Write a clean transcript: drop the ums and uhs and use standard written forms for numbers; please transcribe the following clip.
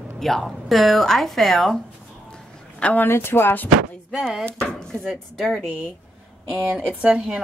Y'all. So I fail. I wanted to wash Bentley's bed because it's dirty, and it said hand